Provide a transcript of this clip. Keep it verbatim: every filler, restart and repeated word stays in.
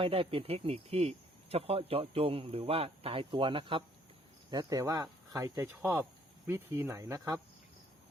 ไม่ได้เป็นเทคนิคที่เฉพาะเจาะจงหรือว่าตายตัวนะครับ แล้วแต่ว่าใครจะชอบวิธีไหนนะครับ